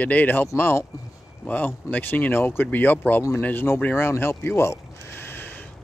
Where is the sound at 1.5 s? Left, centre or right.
Left.